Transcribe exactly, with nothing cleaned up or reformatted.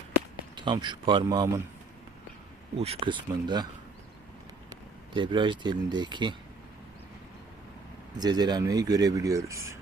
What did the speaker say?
Tam şu parmağımın uç kısmında debriyaj telindeki zedelenmeyi görebiliyoruz.